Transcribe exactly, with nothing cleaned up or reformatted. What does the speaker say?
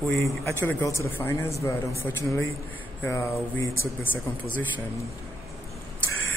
We actually got to the finals, but unfortunately, uh, we took the second position.